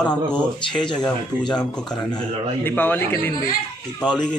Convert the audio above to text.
और हमको 6 जगह पूजा हमको कराना है। दीपावली के दिन भी। दीपावली के।